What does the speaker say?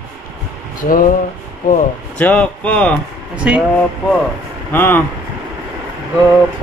જ પ. જ પ. પછી? લ પ. હા. ગ.